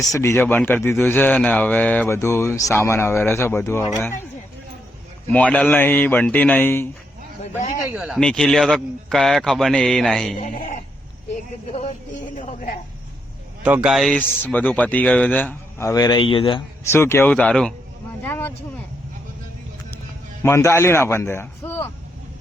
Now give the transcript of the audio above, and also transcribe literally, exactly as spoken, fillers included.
DJ બંધ કરી દીધું છે અને હવે બધું સામાન હવે છે બધું. હવે મોડલ નહીં, બંટી નહીં, નિખિલ્યો તો કયા ખબર નહીં, એ નહીં. તો ગાઈસ, બધું પતી ગયું છે, હવે રહી ગયું છે. શું કેવું તારું? મજામાં છું મેં. મન તો આલ્યું ના પણ તે. શું?